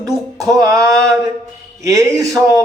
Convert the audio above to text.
দুঃখ আর এই সব।